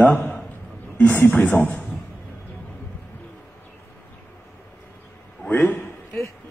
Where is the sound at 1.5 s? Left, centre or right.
Left.